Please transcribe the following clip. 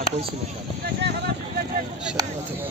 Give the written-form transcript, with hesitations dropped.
كويسة ما شاء الله.